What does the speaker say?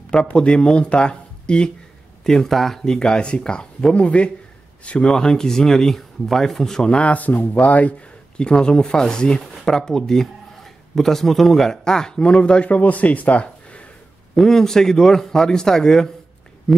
Para poder montar e tentar ligar esse carro. Vamos ver se o meu arranquezinho ali vai funcionar, se não vai, o que que nós vamos fazer para poder botar esse motor no lugar. Ah, e uma novidade para vocês, tá? Um seguidor lá do Instagram me